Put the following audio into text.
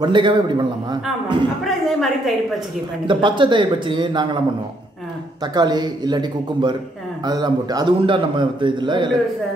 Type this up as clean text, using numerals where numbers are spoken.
வெண்டைக்காவே இப்படி பண்ணலாமா? ஆமாம். அப்புறம் இதே மாதிரி தயிர் பச்சடி பண்ணி இந்த பச்சை தயிர் பச்சடி நாங்களாம் பண்ணுவோம். தக்காளி இல்லாட்டி குக்கும்பர் அதெல்லாம் போட்டு. அது உண்டா நம்ம இதில்?